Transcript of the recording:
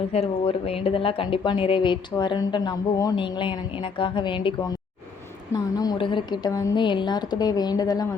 முருகர் ஒவ்வொரு வேண்டுதலாக கண்டிப்பாக நிறைவேற்றுவாருன்ட்டு நம்புவோம். நீங்களும் எனக்காக வேண்டிக்கோங்க. நானும் முருகர்கிட்ட வந்து எல்லாத்துடைய வேண்டுதலும்.